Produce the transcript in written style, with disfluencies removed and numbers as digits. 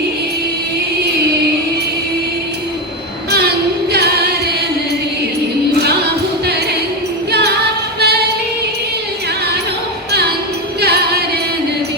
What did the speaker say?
അങ്കാരനദിയിൽ ബാഹുതരംഗാവലിയിൽ ഞാനോ അങ്കാരനദി.